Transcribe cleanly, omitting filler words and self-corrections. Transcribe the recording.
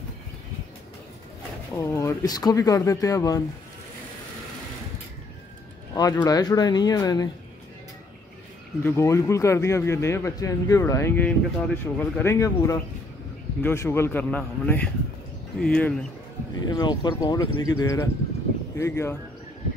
और इसको भी कर देते हैं बंद। आज उड़ाए छुड़ाए नहीं है मैंने, जो गोल गोल कर दिया। अब ये नए बच्चे हैं, इनके उड़ाएंगे, इनके साथ ही शुगल करेंगे पूरा, जो शुगल करना हमने। ये ले, ये मैं ऊपर पाँव रखने की देर है, ये क्या।